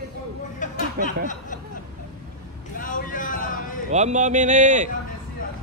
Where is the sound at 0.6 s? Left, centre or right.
Left.